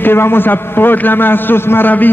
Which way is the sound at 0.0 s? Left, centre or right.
Left.